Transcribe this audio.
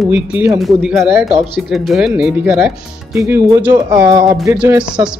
Weekly हमको दिखा रहा है, टॉप सीक्रेट जो है नहीं दिखा रहा है, क्योंकि वो जो अपडेट जो है।